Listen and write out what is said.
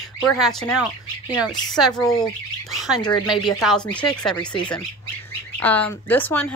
We're hatching out, you know, several hundred, maybe 1,000 chicks every season. This one